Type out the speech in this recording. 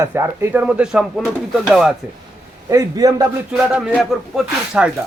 আছে। আর এটার মধ্যে সম্পূর্ণ পিতল দেওয়া আছে। এই BMW চুলাটা মিয়াকোর প্রচুর চাহিদা।